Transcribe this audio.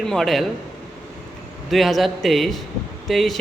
Model 2023, 23।